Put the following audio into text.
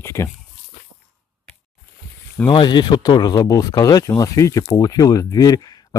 Ну а здесь вот тоже забыл сказать, у нас, видите, получилась дверь.